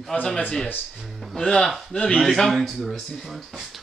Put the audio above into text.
Og så Mathias. Ned og hvile, kom. Going to the resting point.